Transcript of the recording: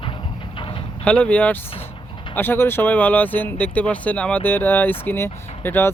Hello viewers, আশা করি সবাই ভালো আছেন। দেখতে পাচ্ছেন আমাদের স্ক্রিনে এটা।